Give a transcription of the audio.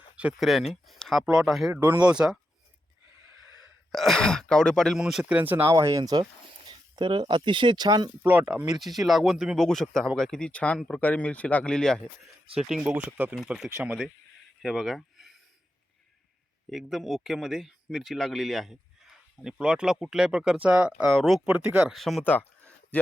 शेतकऱ्यांनी. हा प्लॉट आहे डोणगावचा, कावडे पाटील म्हणून शेतकऱ्यांचं नाव आहे यांचं. तर अतिशय छान प्लॉट. मिरचीची लागवण तुम्ही बघू शकता. हा बघा, किती छान प्रकारे मिरची लागलेली आहे. सेटिंग बघू शकता तुम्ही प्रत्यक्षामध्ये. हे बघा, एकदम ओकेमध्ये मिरची लागलेली आहे आणि प्लॉटला कुठल्याही प्रकारचा रोगप्रतिकार क्षमता.